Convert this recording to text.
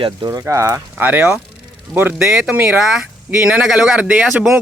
Yador ka, ah. Are, oh. Burde, tumira. Gina nagalugar, diya, subong.